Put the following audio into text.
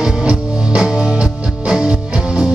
(no speech)